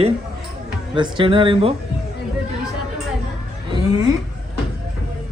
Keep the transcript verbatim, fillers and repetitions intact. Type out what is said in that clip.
Western പറയുമ്പോ.